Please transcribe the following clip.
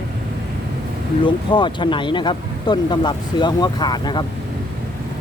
หลวงพ่อฉไหนนะครับ ต้นตำรับเสือหัวขาดนะครับ